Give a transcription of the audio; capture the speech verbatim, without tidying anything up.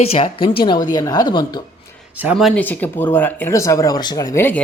ದೇಶ ಕಂಚಿನ ಅವಧಿಯನ್ನು ಹಾದು ಬಂತು. ಸಾಮಾನ್ಯ ಶಕಪೂರ್ವ ಎರಡು ಸಾವಿರ ವರ್ಷಗಳ ವೇಳೆಗೆ.